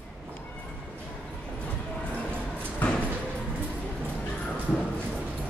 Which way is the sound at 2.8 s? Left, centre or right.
Centre.